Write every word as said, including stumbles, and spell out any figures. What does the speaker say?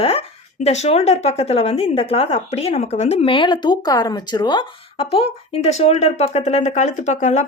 இந்த ஷோல்டர் பக்கத்தில் வந்து இந்த கிளாத் அப்படியே நமக்கு வந்து மேலே தூக்க ஆரம்பிச்சிரும். அப்போது இந்த ஷோல்டர் பக்கத்தில் இந்த கழுத்து பக்கம்லாம்.